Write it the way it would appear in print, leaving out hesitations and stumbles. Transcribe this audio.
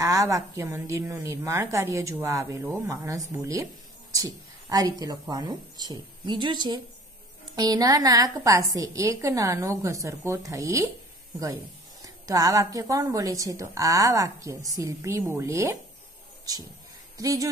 આ વાક્ય મંદિરનું નિર્માણ કાર્ય જોવા આવેલો માણસ બોલે છે. આ રીતે લખવાનું છે. બીજું છે, એના નાક પાસે એક નાનો ઘસરકો થઈ ગયો. તો આ વાક્ય કોણ બોલે છે? તો આ વાક્ય શિલ્પી બોલે છે. ત્રીજું.